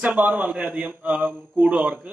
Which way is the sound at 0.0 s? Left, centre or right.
Centre.